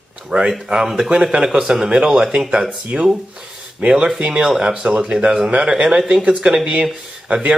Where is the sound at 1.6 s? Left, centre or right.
Centre.